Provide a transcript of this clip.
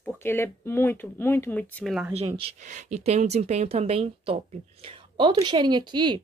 Porque ele é muito, muito, muito similar, gente. E tem um desempenho também top. Outro cheirinho aqui.